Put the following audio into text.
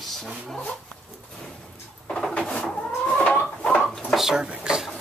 Semen into the cervix.